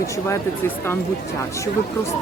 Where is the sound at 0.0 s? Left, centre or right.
Left.